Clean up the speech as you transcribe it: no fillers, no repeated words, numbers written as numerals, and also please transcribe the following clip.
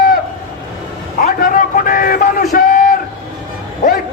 18 কোটি মানুষের।